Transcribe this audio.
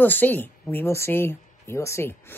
We'll see. We will see. We will see.